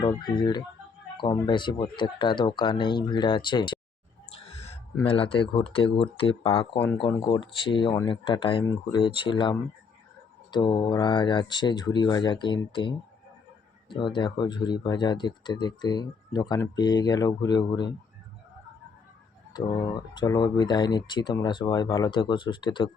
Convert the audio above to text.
ভিড়, কম বেশি প্রত্যেকটা দোকানেই ভিড় আছে। মেলাতে ঘুরতে ঘুরতে পা কনকন করছে, অনেকটা টাইম ঘুরেছিলাম। তো ওরা যাচ্ছে ঝুরি ভাজা কিনতে। তো দেখো ঝুরি ভাজা দেখতে দেখতে দোকান পেয়ে গেল ঘুরে ঘুরে। তো চলো বিদায় নিচ্ছি, তোমরা সবাই ভালো থেকো, সুস্থ থেকো।